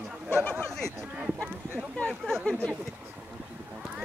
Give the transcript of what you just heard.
Dar cum zici? Nu.